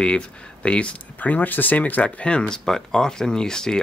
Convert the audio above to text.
They use pretty much the same exact pins, but often you see